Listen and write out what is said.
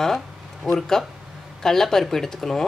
ஒரு கப் கடலப்பருப்பு எடுத்துக்கணும்.